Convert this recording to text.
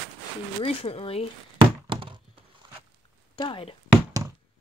He recently died.